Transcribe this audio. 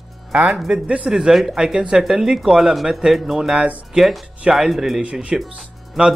And with this result, I can certainly call a method known as getChildRelationships. Now